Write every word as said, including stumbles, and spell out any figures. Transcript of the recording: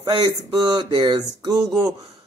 Facebook, there's Google.